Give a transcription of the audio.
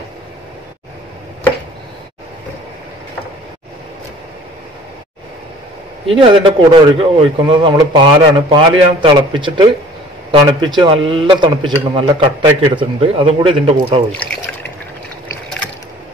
ഇനി അതിന്റെ കൂടെ ഒഴിക്കുന്നത് നമ്മൾ പാലാണ്. പാല് ഞാൻ തിളപ്പിച്ചിട്ട് തണുപ്പിച്ച് നല്ല തണുപ്പിച്ചിട്ടുണ്ട്, നല്ല കട്ടയാക്കി എടുത്തിട്ടുണ്ട്. അതും കൂടി ഇതിന്റെ കൂടെ ഒഴിക്കും.